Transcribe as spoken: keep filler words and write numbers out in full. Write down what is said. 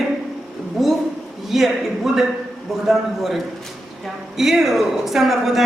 Був, є і буде Богдан Горень. І Оксана Богдан.